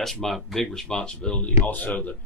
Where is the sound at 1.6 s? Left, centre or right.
Left.